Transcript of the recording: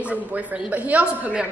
Amazing boyfriend, but he also put me on.